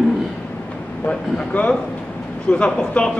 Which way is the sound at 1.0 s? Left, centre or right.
Left.